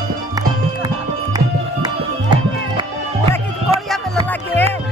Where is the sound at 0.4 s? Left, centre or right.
Centre.